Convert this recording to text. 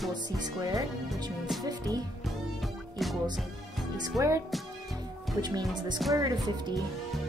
Equals c squared, which means 50, equals c squared, which means the square root of 50.